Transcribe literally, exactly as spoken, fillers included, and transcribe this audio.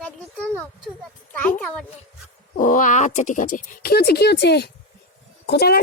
ও আচ্ছা ঠিক আছে। কি হচ্ছে কি হচ্ছে? খোঁচা।